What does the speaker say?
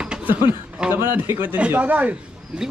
Sama na di ko Tagay. Hindi.